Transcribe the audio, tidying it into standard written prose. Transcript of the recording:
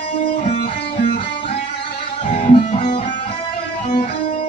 (no speech)